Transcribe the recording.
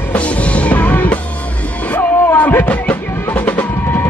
So I'm taking my